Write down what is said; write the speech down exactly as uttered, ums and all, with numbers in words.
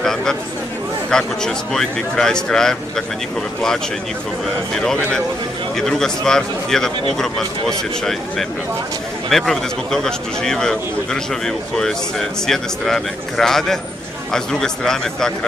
Standard, kako će spojiti kraj s krajem, dakle njihove plaće i njihove mirovine. I druga stvar, jedan ogroman osjećaj nepravde. Nepravde zbog toga što žive u državi u kojoj se s jedne strane krade, a s druge strane ta krađa